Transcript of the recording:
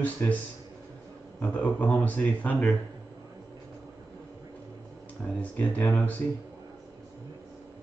Huestis of the Oklahoma City Thunder. That is Get Down OC.